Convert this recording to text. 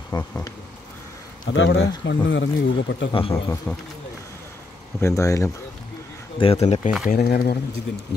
അതവിടെ മണ്ണ് നിറഞ്ഞ് രൂപപ്പെട്ട. അപ്പോൾ എന്തായാലും അദ്ദേഹത്തിന്റെ പേരെങ്ങനെയാണെന്ന് പറഞ്ഞു? ജിതിൻ.